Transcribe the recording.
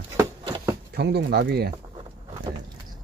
경동 나비엔. 예.